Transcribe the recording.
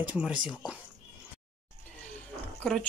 В морозилку. Короче,